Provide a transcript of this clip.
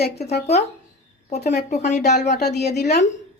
দেখতে থাকো। প্রথমে একটুখানি ডাল বাটা দিয়ে দিলাম।